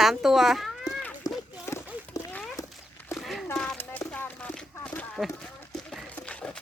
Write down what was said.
ามตัว นายพรานมาพิพาทป่า